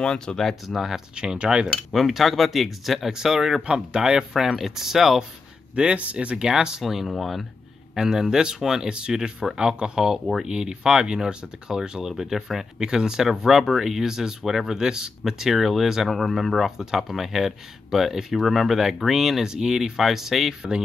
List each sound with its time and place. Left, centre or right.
0.0 s speech: left
0.4 s speech: centre
0.7 s speech: centre
1.1 s speech: right
1.9 s speech: centre
3.1 s speech: centre
3.6 s speech: right
5.8 s speech: right
6.8 s speech: centre
7.9 s speech: centre
8.8 s speech: right
12.0 s speech: centre